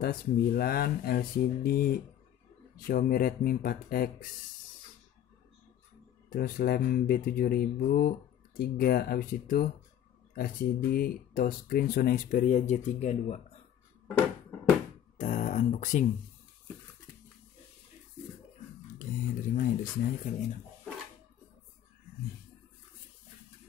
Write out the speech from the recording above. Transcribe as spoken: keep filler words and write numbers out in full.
sembilan, L C D Xiaomi Redmi empat X, terus lem B tujuh ribu tiga, habis itu L C D touchscreen Sony Xperia J tiga dua. Kita unboxing. Oke, dari mana ya? Dari sini aja kali enak. Nih.